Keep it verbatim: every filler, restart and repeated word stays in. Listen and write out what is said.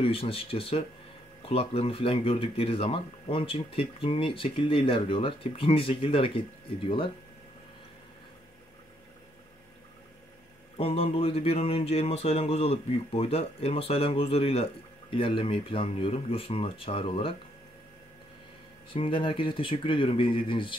İşin açıkçası kulaklarını falan gördükleri zaman. Onun için tepkinli şekilde ilerliyorlar. Tepkinli şekilde hareket ediyorlar. Ondan dolayı da bir an önce elma salyangoz alıp büyük boyda elma salyangozlarıyla ilerlemeyi planlıyorum. Yosunla çare olarak. Şimdiden herkese teşekkür ediyorum beni izlediğiniz için.